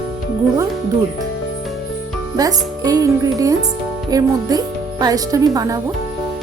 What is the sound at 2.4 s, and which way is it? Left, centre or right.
Speech, centre.